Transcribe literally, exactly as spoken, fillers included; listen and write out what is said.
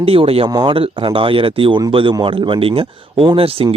வண்டியுடைய மாடல் ரெண்டாயிரத்தி ஒன்பது மாடல் வண்டிங்க. Owner single.